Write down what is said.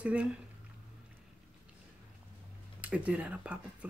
See them? It did add a pop of flavor.